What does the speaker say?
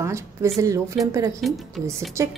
5 whistle low flame पे रखी तो इसे चेक।